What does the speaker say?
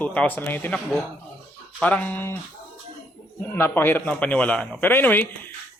2,000 lang yung tinakbo. Parang napakahirap ng paniwalaan. No? Pero anyway,